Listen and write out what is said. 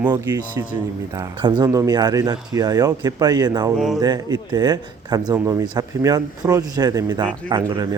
먹이 시즌입니다. 감성돔이 알을 낳기 위하여 갯바위에 나오는데 이때 감성돔이 잡히면 풀어주셔야 됩니다. 안 그러면